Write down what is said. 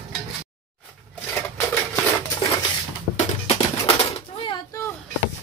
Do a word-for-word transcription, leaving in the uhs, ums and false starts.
Ano kaya to?